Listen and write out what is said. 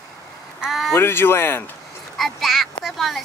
What did you land? A backflip on a